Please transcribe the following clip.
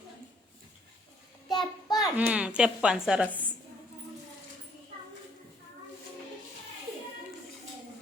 53. 53, સરસ.